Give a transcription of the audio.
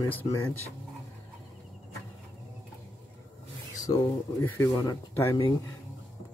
Match. So if you want a timing,